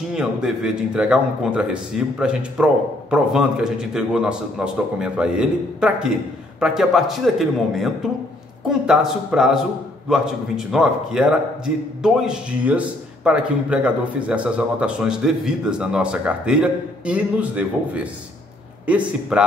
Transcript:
Tinha o dever de entregar um contrarrecibo para a gente provando que a gente entregou nosso documento a ele. Para quê? Para que a partir daquele momento contasse o prazo do artigo 29, que era de 2 dias para que o empregador fizesse as anotações devidas na nossa carteira e nos devolvesse. Esse prazo